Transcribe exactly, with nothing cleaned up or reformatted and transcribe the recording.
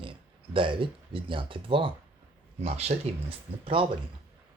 дев'ять відняти два. Наша рівність неправильна.